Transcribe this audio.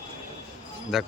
দেখো।